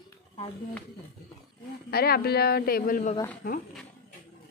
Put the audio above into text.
अरे, आपलं टेबल बघा.